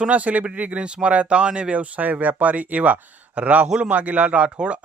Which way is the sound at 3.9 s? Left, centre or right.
Right.